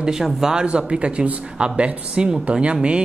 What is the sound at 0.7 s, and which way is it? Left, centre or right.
Speech, right.